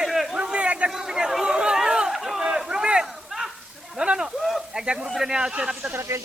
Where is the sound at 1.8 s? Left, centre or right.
Centre.